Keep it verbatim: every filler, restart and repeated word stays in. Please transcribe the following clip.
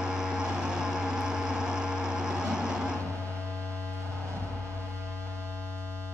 (no speech)